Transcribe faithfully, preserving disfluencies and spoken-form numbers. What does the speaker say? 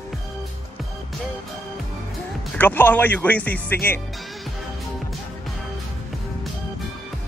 Gopal, why you going see sing it?